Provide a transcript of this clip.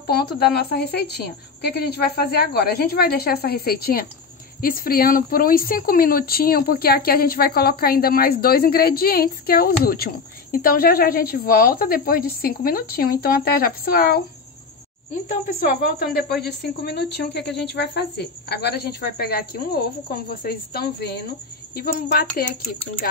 Ponto da nossa receitinha. O que que a gente vai fazer agora? A gente vai deixar essa receitinha esfriando por uns 5 minutinhos, porque aqui a gente vai colocar ainda mais dois ingredientes, que é os últimos. Então, já já a gente volta depois de 5 minutinhos. Então, até já, pessoal! Então, pessoal, voltando depois de 5 minutinhos, o que é que a gente vai fazer? Agora a gente vai pegar aqui um ovo, como vocês estão vendo, e vamos bater aqui com